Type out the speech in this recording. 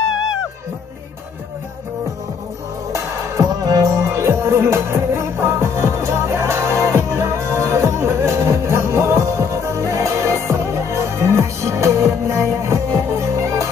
다시 깨어나야 해.